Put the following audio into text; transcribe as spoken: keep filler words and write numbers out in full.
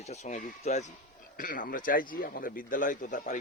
এটার সঙ্গে যুক্ত আছি। আমরা চাইছি আমাদের বিদ্যালয় তথা।